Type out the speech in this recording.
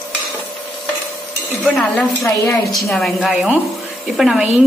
இப்போ நல்லா ஃப்ரை ஆயிடுச்சுங்க வெங்காயம். இப்போ நம்ம